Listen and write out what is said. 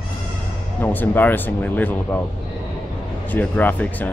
Knows embarrassingly little about geographics.